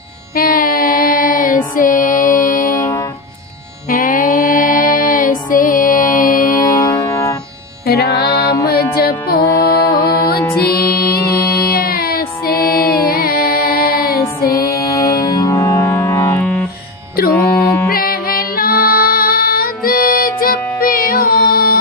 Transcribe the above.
ऐसे ऐसे राम जपो जी ऐसे ऐसे। ध्रुव प्रहलाद जपियो।